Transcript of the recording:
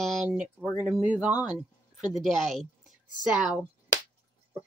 we're going to move on for the day. So we're